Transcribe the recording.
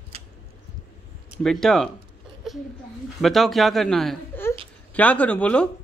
बेटा बताओ क्या करना है, क्या करूं बोलो?